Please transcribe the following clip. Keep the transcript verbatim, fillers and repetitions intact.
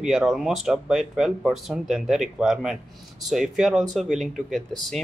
We are almost up by twelve percent than the requirement. So if you are also willing to get the same